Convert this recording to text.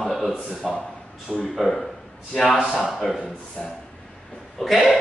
的二次方除以2加上2分之3，OK。